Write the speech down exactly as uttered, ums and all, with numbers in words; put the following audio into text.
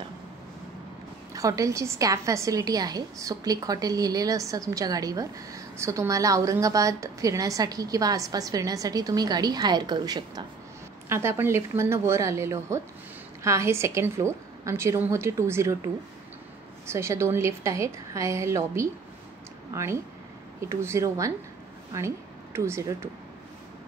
हॉटेलचीच cab facility आहे. So click hotel लिहिलेलं असतं तुमच्या गाडीवर. सो तुम्हाला औरंगाबाद फिरण्यासाठी किंवा आसपास फिरण्यासाठी तुम्ही गाडी हायर करू शकता. आता आपण लिफ्टमधनं वर आलेलो आहोत. हा आहे सेकंड फ्लोअर. आमची रूम होती to zero to. So अशा दोन लिफ्ट आहेत. हा आहे लॉबी आणि ही to zero one आणि to zero to.